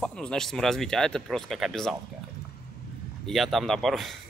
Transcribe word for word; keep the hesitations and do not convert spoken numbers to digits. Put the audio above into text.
Ну, знаешь, саморазвитие, а это просто как обязаловка. И я там, наоборот,